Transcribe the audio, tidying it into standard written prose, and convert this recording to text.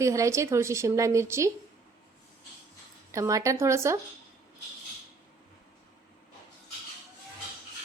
घालायची थोडीशी शिमला मिरची, टमाटर थोडंसं.